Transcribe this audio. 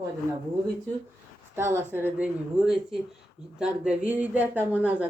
Ходить на вулицю, стала середині вулиці, і так, де він йде, там вона за.